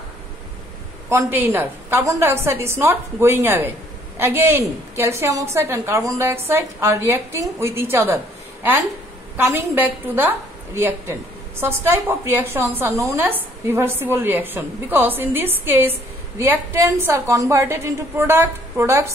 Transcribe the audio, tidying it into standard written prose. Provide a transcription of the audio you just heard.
container. Carbon dioxide is not going away. Again, calcium oxide and carbon dioxide are reacting with each other and coming back to the reactant. Such type of reactions are known as reversible reaction, because in this case reactants are converted into product, products.